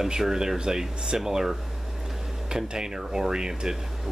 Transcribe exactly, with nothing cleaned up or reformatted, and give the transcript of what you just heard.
I'm sure there's a similar container-oriented.